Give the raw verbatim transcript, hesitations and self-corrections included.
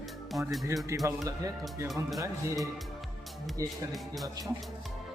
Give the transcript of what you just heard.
আমাদের ভিডিওটি ভালো লাগলে। তো প্রিয় বন্ধুরা, যে এদিকে একটা দেখতে পাচ্ছ।